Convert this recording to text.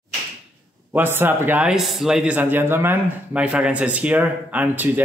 What's up guys, ladies and gentlemen, Mike Fragranza is here, and today